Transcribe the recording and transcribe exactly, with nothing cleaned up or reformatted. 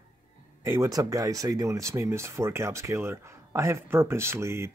Hey, what's up guys? How you doing? It's me, Mister four K Upscaler. I have purposely